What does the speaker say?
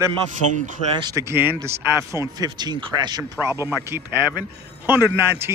Then my phone crashed again. This iPhone 15 crashing problem I keep having. 119.